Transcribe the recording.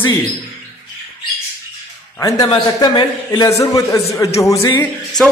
عندما تكتمل إلى ذروة الجهوزية.